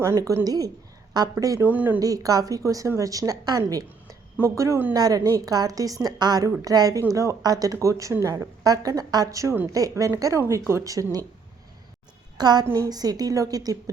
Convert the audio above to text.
అనుకుంది అప్పుడే రూమ్ నుండి కాఫీ కోసం వచ్చిన అన్వి. ముగ్గురు ఉన్నారని కార్ తీసిన ఆరు డ్రైవింగ్లో అతను కూర్చున్నాడు. పక్కన అర్చు ఉంటే వెనక రోహి కూర్చుంది. కార్ని సిటీలోకి తిప్పు.